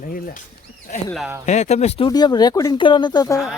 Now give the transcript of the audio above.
હે, તમે studio recording કરવા નતા હતા?